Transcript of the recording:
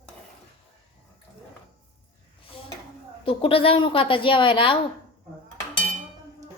तू कुठं जाऊ नको आता जेवायला आहो.